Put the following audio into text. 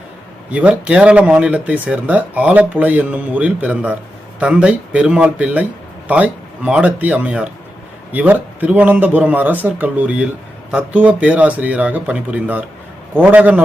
இவர் கேரள மாநிலத்தை சேர்ந்த ஆலப்புழை என்னும் ஊரில் பிறந்தார். தந்தை பெருமாள் பிள்ளை, தாய் மாடத்தி அம்மையார். இவர் திருவனந்தபுரம் அரசர் கல்லூரியில் தத்துவ பேராசிரியராக பணிபுரிந்தார்.